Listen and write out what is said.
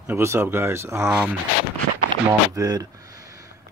Hey, what's up, guys? Small vid.